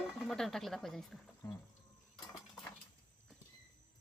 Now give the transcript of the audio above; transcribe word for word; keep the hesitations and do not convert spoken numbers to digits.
मटण टाकलं दाखवायचं नुसतं. हं.